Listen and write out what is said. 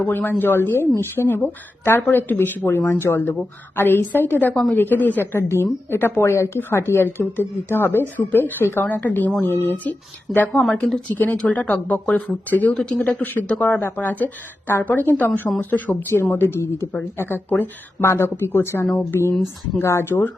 পরিমাণ জল দিয়ে মিশিয়ে নেব, তারপরে একটু বেশি পরিমাণ জল দেবো। আর এই সাইডে দেখো আমি রেখে দিয়েছি একটা ডিম, এটা পরে আর কি ফাটিয়ে আর কি দিতে হবে স্যুপে, সেই কারণে একটা ডিমও নিয়ে নিয়েছি। দেখো আমার কিন্তু চিকেনের ঝোলটা টকবক করে ফুটছে, যেহেতু চিকেনটা একটু সিদ্ধ করার ব্যাপার আছে। তারপরে কিন্তু আমি সমস্ত সবজি এর মধ্যে দিয়ে দিতে পারি এক এক করে, বাঁধাকপি কোচানো, বিনস, গাজর।